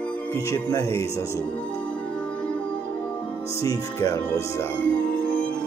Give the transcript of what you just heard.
Kicsit nehéz az út, szív kell hozzá.